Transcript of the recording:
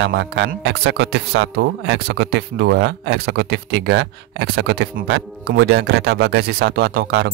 Dinamakan Eksekutif 1, Eksekutif 2, Eksekutif 3, Eksekutif 4, kemudian kereta bagasi 1 atau kargo.